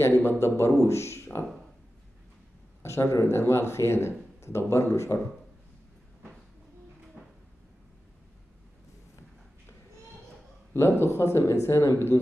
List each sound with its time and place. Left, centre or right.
0.2 s speech: left
2.8 s speech: left
10.7 s speech: left